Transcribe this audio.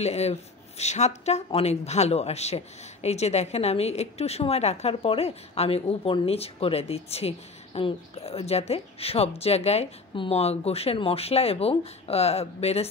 স্বাদটা অনেক ভালো আসে। এই যে দেখেন, আমি একটু সময় রাখার পরে আমি উপর নিচ করে দিচ্ছি, যাতে সব জায়গায় গোশের মশলা এবং বেরেস্তা।